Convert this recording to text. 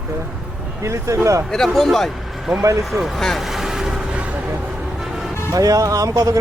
কি লিচু এগুলা? এটা বোম্বাই। বোম্বাই লিচু। হ্যাঁ। ভাইয়া, আম কত করে?